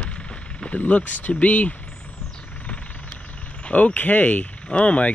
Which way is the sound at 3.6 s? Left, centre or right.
Left.